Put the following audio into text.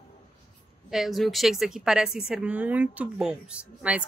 Os milkshakes aqui parecem ser muito bons, mas